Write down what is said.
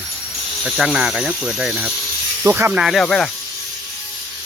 กระจังหน้าก็ยังเปิดได้นะครับ ตัวค้ำหน้าแล้วไปล่ะ